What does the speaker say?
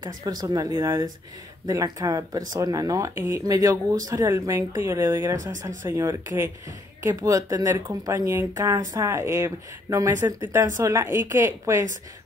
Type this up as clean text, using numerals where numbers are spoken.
Personalidades de la cada persona, ¿no? Y me dio gusto realmente, yo le doy gracias al Señor que pude tener compañía en casa, no me sentí tan sola y que pues.